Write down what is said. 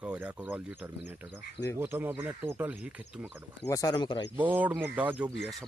हो रहा कोरालजी टर्मिनेटर का, वो तो हम अपने टोटल ही खेत में कटवा वो सारे में कराई, बोर्ड मुड्डा जो भी है सब।